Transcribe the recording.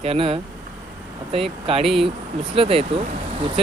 त्यानं आता एक काडी उचलत आहे तो.